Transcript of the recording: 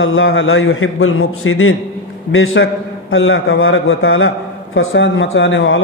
अल्लाह ला युहिब्बुल मुफसिदीन, बेशक अल्लाह तबारक व तआला फसाद मचाने वालों।